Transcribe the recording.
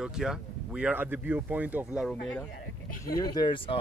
Antioquia. We are at the viewpoint of La Romera. Here there's a